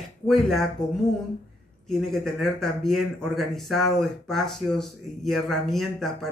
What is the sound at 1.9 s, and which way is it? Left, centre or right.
Speech, centre.